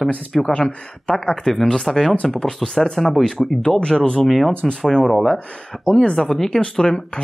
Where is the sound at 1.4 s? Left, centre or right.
Centre.